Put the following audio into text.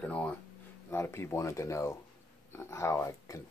On. A lot of people wanted to know how I can.